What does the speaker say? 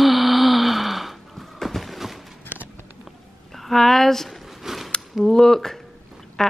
Guys, look at